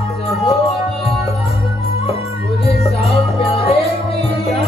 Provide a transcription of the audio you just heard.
हो बोले श्याम प्यारे की।